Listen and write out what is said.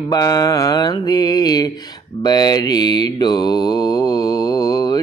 बांधी बरी डोरी।